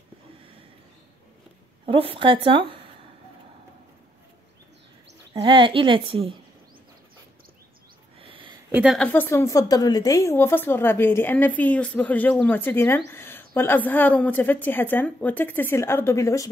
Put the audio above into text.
رفقة عائلتي. إذا الفصل المفضل لدي هو فصل الربيع، لأن فيه يصبح الجو معتدلا والأزهار متفتحة وتكتسي الأرض بالعشب.